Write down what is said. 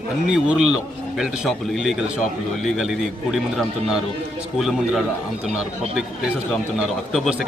అన్ని ఊర్లలో బెల్ట్ షాపులు, ఇల్లీగల్ షాపులు, ఇల్లీగల్ ఇది గుడి ముందర అమ్ముతున్నారు, స్కూల్ ముందర అమ్ముతున్నారు, పబ్లిక్ ప్లేసెస్లో అమ్ముతున్నారు. అక్టోబర్.